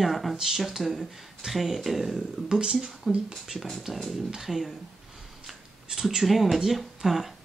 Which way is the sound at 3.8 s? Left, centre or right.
Centre.